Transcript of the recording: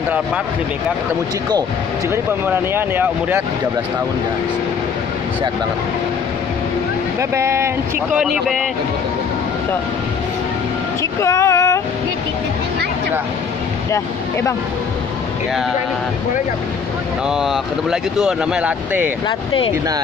Central Park Tribeca ketemu Ciko. Ciko ini Pomeranian ya, umurnya 13 tahun guys. Sehat banget. Beben, Ciko nih, Be. Tuh. Ciko. Dah. Dah, eh Bang. Ya. Oh, ketemu lagi tuh namanya Latte. Latte. Tina.